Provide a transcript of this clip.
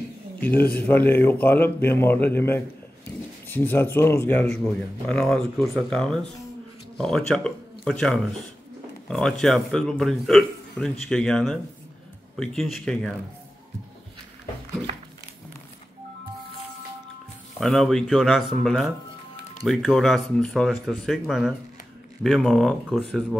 Gidrosefaliya yo'qolib, bemorda demak sensatsion o'zgarish bo'lgan. Mana hozir ko'rsatamiz va ochamiz. Mana ochyapmiz. Bu birinchi kelgani, bu ikkinchi kelgani. Mana bu ikki rasm bilan bu ikki rasmni solishtirsak, mana bemalol ko'rsangiz.